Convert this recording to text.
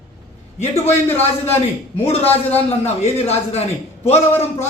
ఎటు పోయింది రాజధాని? 3 రాజధానులు అన్నావు, ఏది రాజధాని? పోలవరం.